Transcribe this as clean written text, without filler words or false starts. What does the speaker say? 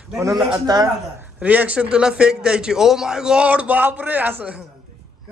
म्हणून आता रिॲक्शन तुला फेक द्यायची. ओ my God, बाप रे, असं.